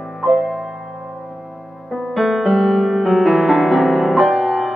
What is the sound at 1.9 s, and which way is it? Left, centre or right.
Music, centre.